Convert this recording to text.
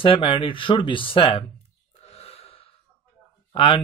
Same and it should be same. And